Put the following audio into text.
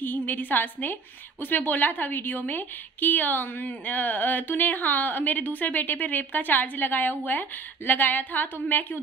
थी मेरी सास ने, उसमें बोला था वीडियो में कि तूने हाँ मेरे दूसरे बेटे पे रेप का चार्ज लगाया हुआ है, लगाया था, तो मैं क्यों।